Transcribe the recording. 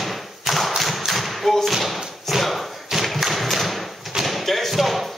Oh, stop, stop. Okay, stop.